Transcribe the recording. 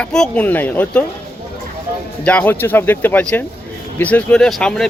ব্যাপক উন্নয়ন, ওই তো যা হচ্ছে সব দেখতে পাচ্ছেন। বিশেষ করে সামনে।